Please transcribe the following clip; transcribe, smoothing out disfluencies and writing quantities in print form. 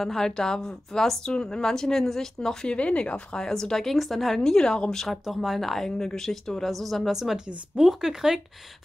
Dann halt da warst du in manchen Hinsichten noch viel weniger frei. Also da ging es dann halt nie darum, schreib doch mal eine eigene Geschichte oder so, sondern du hast immer dieses Buch gekriegt.